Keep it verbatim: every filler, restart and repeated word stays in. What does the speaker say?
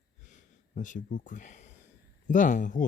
Наші букви. Да, год.